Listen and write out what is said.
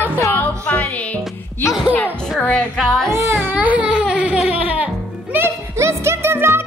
So funny. You can't trick us. Let's give the vlog.